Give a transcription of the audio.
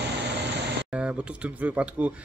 Bo tu w tym wypadku